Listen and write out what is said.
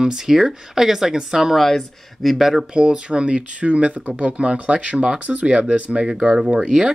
Here. I guess I can summarize the better pulls from the two Mythical Pokemon collection boxes. We have this Mega Gardevoir EX.